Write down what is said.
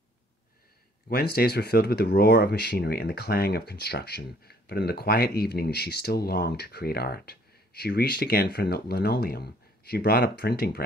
Gwen's days were filled with the roar of machinery and the clang of construction, but in the quiet evenings she still longed to create art. She reached again for linoleum. She brought a printing press.